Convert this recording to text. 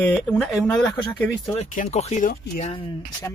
Una de las cosas que he visto es que han cogido y se han